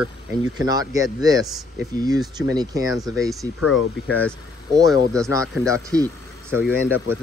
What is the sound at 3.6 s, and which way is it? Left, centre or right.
Speech, left.